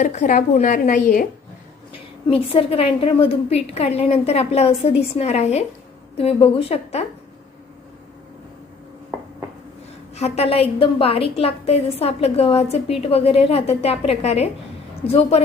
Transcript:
खराब होणार नाहीये. मिक्सर ग्राइंडरमधून पीठ काढल्यानंतर आपलं असं दिसणार आहे, तुम्ही बघू शकता. हाताला एकदम बारीक लागतंय, जसं आपलं गव्हाचं पीठ वगैरे राहतं त्या प्रकारे. जोपर्यंत